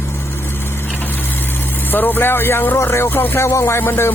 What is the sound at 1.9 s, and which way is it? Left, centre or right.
Speech, left.